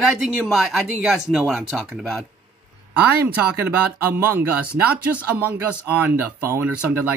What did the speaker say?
I think you guys know what I'm talking about. I am talking about Among Us, not just Among Us on the phone or something like